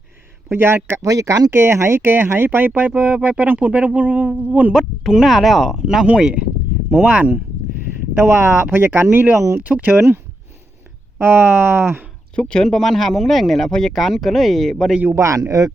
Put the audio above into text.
พ่อใหญ่การแก่ไห แก่ไหไปทางพุ้น ไปทางพุ้น เบิดทุ่งนาแล้ว นาห้วย เมื่อวาน แต่ว่าพ่อใหญ่การมีเรื่องฉุกเฉิน ฉุกเฉินประมาณ 5 โมงแลงนี่แหละ พ่อใหญ่การก็เลยบ่ได้อยู่บ้าน